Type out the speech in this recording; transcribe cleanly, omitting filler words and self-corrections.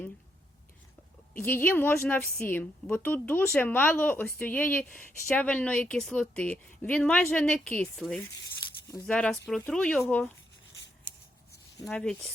Її можна всім, бо тут дуже мало ось цієї щавельної кислоти. Він майже не кислий. Зараз протру його, навіть.